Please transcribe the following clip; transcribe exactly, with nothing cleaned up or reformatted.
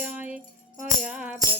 જાય મર્યા.